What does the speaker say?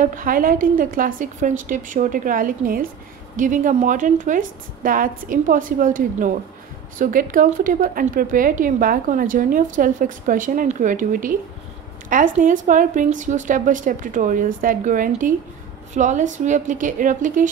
Highlighting the classic French tip short acrylic nails, giving a modern twist that's impossible to ignore. So get comfortable and prepare to embark on a journey of self-expression and creativity, as Nailspire brings you step-by-step tutorials that guarantee flawless replication.